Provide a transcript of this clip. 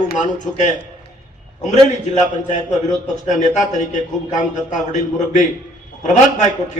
માનું છું કે અમરેલી જિલ્લા પંચાયતમાં વિરોધ પક્ષના નેતા તરીકે ખૂબ કામ કરતા વડીલ મુરબ્બી પ્રભાતભાઈ કોઠી.